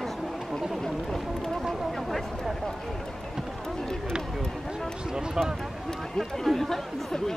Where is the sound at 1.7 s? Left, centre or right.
Centre.